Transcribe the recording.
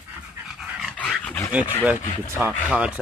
If you're interested, you can contact.